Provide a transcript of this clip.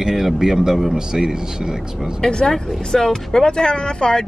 Here in a BMW or Mercedes, it's just expensive. Exactly. So we're about to head on far.